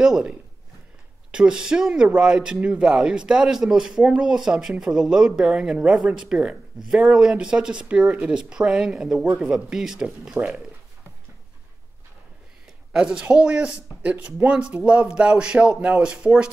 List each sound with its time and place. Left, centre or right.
0.0 s speech: centre
12.9 s speech: centre